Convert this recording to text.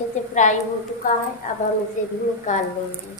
से फ्राई हो चुका है। अब हम इसे भी निकाल लेंगे।